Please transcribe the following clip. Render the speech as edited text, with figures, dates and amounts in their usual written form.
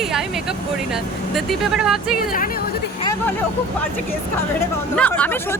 আমি মেকআপ করি না। তো দীপ এবারে ভাবছে কি জানে ও যদি হ্যাঁ বলে ও খুব বাজে কেস খাবে, এটা গন্ধ। না, আমি সত্যি।